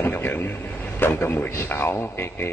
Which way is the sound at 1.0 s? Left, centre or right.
Left.